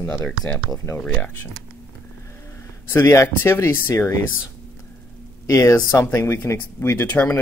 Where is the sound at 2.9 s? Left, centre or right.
Left.